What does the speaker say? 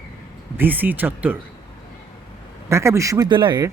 VC চত্বর। ঢাকা বিশ্ববিদ্যালয়ের।